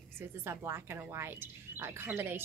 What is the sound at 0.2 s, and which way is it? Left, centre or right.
A woman's voice, right.